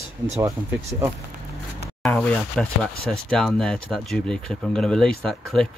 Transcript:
until I can fix it up. Now we have better access down there to that Jubilee clip. I'm going to release that clip.